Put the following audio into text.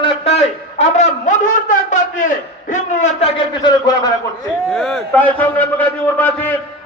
একটাই, আমরা মধুর চাক বাদ দিয়ে ভীমরুলের চাকের পিছনে ঘোরাফেরা করছি। তাই সংগ্রামী গাজীপুরবাসী,